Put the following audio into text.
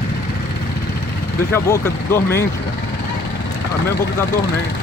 Deixa a boca dormente, cara. A minha boca tá dormente.